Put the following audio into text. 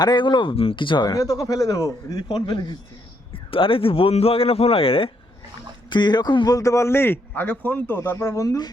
আরে এগুলো কিছু হবে না। আমিও তোকে ফেলে দেবো যদি ফোন ফেলে দিস. আরে তুই বন্ধু আগে না ফোন আগে রে? তুই এরকম বলতে পারলি? আগে ফোন তো, তারপরে বন্ধু।